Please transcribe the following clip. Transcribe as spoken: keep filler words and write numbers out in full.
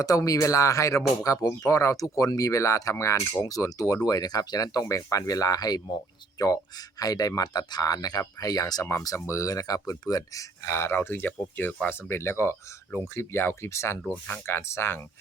ต้องมีเวลาให้ระบบครับผมเพราะเราทุกคนมีเวลาทำงานของส่วนตัวด้วยนะครับฉะนั้นต้องแบ่งปันเวลาให้เหมาะเจาะให้ได้มาตรฐานนะครับ ให้อย่างสม่ำเสมอนะครับ เพื่อนๆอ่าเราถึงจะพบเจอความสำเร็จแล้วก็ลงคลิปยาวคลิปสั้นรวมทั้งการสร้าง